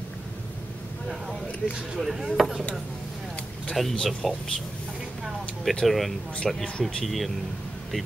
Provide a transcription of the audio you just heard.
Tons of hops. Bitter and slightly fruity and